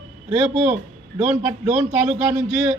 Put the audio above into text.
రేపు డోన్ తాలూకా నుంచి.